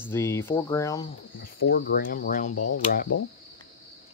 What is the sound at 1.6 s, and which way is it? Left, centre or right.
Speech, left.